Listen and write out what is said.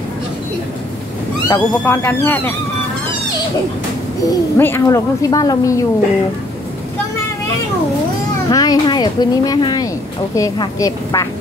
กับอุปกรณ์การแพทย์เนี่ย ไม่เอาหรอกลูกที่บ้านเรามีอยู่ ก็แม่ไม่ให้หนู ให้เดี๋ยวคืนนี้แม่ให้ โอเคค่ะ เก็บไป